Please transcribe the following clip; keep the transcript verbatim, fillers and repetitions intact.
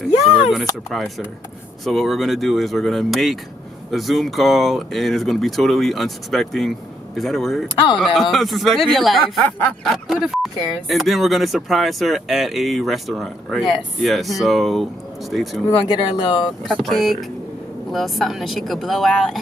Yes. So we're gonna surprise her. So what we're gonna do is we're gonna make a Zoom call, and it's gonna be totally unsuspecting. Is that a word? Oh no. Unsuspecting. Live your life. Who the f cares? And then we're gonna surprise her at a restaurant, right? Yes. Yes. Mm-hmm. So stay tuned. We're gonna get her a little cupcake, a little something that she could blow out.